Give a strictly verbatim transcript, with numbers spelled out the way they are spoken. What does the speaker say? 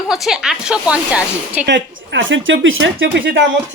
হচ্ছে আটশো পঞ্চাশ, ঠিক। আসেন চব্বিশে, চব্বিশে দাম হচ্ছে।